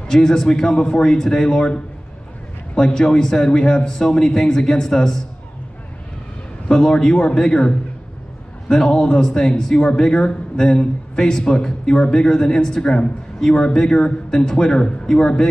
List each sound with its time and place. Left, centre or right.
0.1 s a man's voice: centre
6.7 s a man's voice: centre